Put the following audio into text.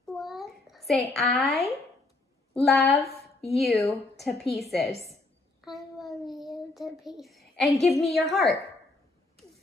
What? Say, I love you to pieces. I love you to pieces. And give me your heart.